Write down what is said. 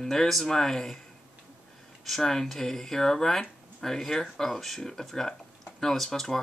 And there's my shrine to Herobrine right here. Oh shoot, I forgot. You're only supposed to walk.